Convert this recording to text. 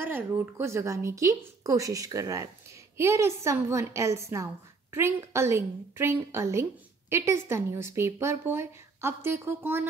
Road को जगाने की कोशिश कर रहा है। Here is someone else now, tring a ling, tring a ling, it is the newspaper boy. अब देखो कौन।